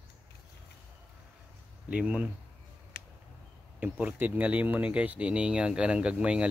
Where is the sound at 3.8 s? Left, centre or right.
Right.